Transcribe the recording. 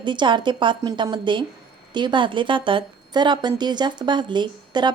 अगदी 4 ते 5 मिनिटांमध्ये तीळ भाजले जातात. जर आपण तीळ जास्त भाजले तर.